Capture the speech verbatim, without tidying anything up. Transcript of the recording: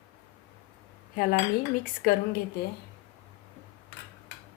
ह्याला मी मिक्स करून घेते.